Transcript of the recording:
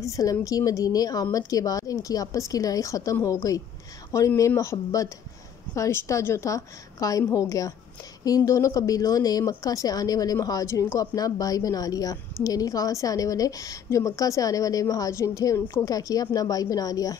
वसल्लम की मदीने आमद के बाद इनकी आपस की लड़ाई ख़त्म हो गई और इनमें मोहब्बत का रिश्ता जो था कायम हो गया। इन दोनों कबीलों ने मक्का से आने वाले मुहाजिरीन को अपना भाई बना लिया। यानी कहाँ से आने वाले, जो मक्का से आने वाले मुहाजिरीन थे उनको क्या किया, अपना भाई बना लिया।